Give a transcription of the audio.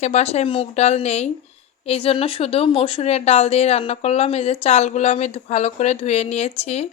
বাসায় মুগ ডাল নেই, এই জন্য শুধু মসুরের ডাল দিয়ে রান্না করলাম। এই যে চালগুলো আমি ভালো করে ধুয়ে নিয়েছি।